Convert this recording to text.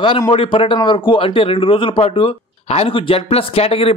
ప్రధాని మోడీ పర్యటన వరకు అంటే 2 రోజుల పాటు ఆయనకు Z+ category.